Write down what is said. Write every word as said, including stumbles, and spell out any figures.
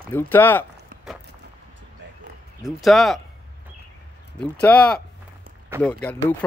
New top. New top. New top. Look, got a new